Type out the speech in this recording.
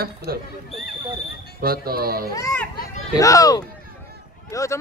Betul. Betul. Yo. Yo.